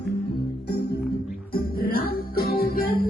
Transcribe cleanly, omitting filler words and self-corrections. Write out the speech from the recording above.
Ранком.